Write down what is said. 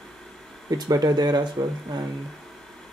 It's better there as well. And